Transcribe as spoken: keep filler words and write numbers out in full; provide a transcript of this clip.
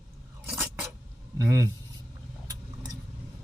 Mm.